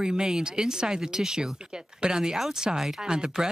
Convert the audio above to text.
Remains inside the tissue, but on the outside, on the breast.